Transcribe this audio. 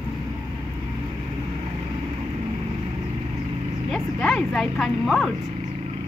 Yes guys, I can mold.